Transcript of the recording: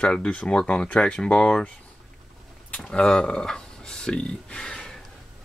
Try to do some work on the traction bars. Let's see.